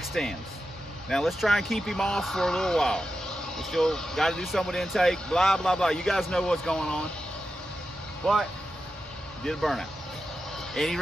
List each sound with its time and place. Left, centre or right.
0.1 s speech: centre
8.2 s speech: centre